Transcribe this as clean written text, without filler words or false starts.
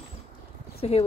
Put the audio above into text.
So here